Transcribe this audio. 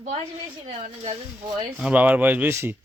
বয়স বেশি না, মানে যাদের বয়স। আমার বাবার বয়স বেশি।